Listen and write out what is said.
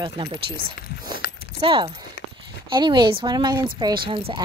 Both number twos. So, anyways, one of my inspirations.